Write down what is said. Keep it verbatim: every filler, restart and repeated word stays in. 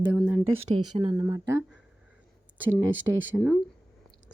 ఉందంటే స్టేషన్ అన్నమాట, చెన్నై స్టేషను.